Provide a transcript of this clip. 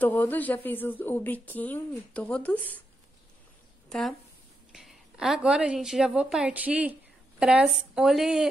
Todos, já fiz o biquinho em todos, tá? Agora, gente, já vou partir pras